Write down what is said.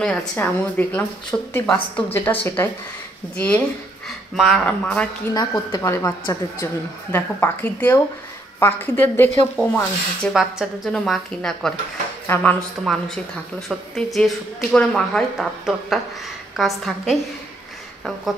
আছে, আমিও দেখলাম সত্যি বাস্তব যেটা সেটাই, যে মারা কি না করতে পারে বাচ্চাদের জন্য। দেখো পাখিদের দেখেও প্রমাণ যে বাচ্চাদের জন্য মা কি না করে, আর মানুষ তো মানুষই থাকলো। সত্যি যে সত্যি করে মা হয় তার তো একটা কাজ থাকে। কত।